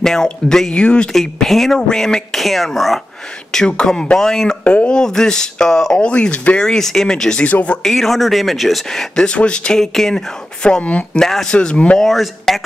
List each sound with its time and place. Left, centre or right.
0.0 s speech: centre
1.1 s speech: centre
2.3 s speech: centre
3.5 s speech: centre
4.6 s speech: left
6.6 s speech: centre
7.4 s speech: left
7.8 s speech: centre
9.2 s speech: centre
9.8 s speech: centre
10.6 s speech: left
11.1 s speech: centre
12.0 s speech: centre